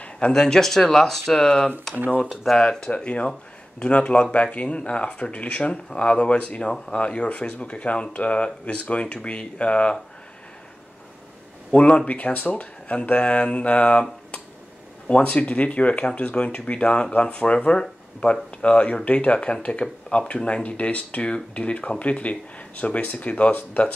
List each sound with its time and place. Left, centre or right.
0.3 s speech: centre
2.9 s speech: left
11.7 s speech: left
15.0 s speech: left